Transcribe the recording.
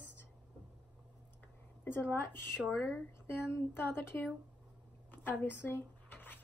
It's a lot shorter than the other two, obviously.